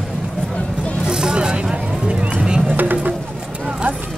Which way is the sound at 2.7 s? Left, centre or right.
Right.